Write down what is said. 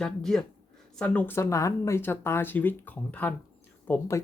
ยัดเยียด สนุกสนานในชะตาชีวิตของท่าน ผมไป